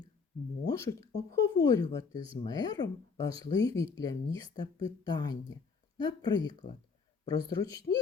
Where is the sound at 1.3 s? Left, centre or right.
Centre.